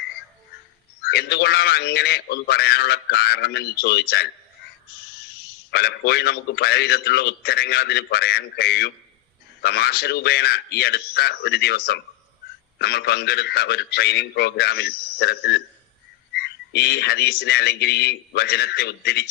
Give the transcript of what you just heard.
എന്തുകൊണ്ടാണ് അങ്ങനെ ഒന്ന് പറയാനുള്ള കാരണമെന്ന് ചോദിച്ചാൽ, പലപ്പോഴും നമുക്ക് പല വിധത്തിലുള്ള ഉത്തരങ്ങൾ അതിന് പറയാൻ കഴിയും. തമാശ രൂപേണ ഈ അടുത്ത ഒരു ദിവസം നമ്മൾ പങ്കെടുത്ത ഒരു ട്രെയിനിങ് പ്രോഗ്രാമിൽ ഇത്തരത്തിൽ ഈ ഹദീസിനെ അല്ലെങ്കിൽ ഈ വചനത്തെ ഉദ്ധരിച്ച്.